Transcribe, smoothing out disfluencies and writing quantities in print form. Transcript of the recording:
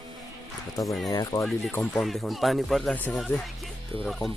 तपाईँहरूलाई यहाँको अलिअलि कम्पाउन्ड देखाउनु, पानी परिरहेको छ यहाँ चाहिँ, त्यो भएर।